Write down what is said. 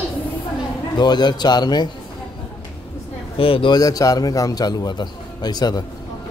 2004 में, 2004 में काम चालू हुआ था, ऐसा था।